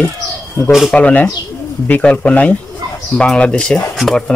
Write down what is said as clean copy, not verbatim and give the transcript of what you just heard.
গরু পালনে বিকল্প নাই বাংলাদেশে বর্তমানে।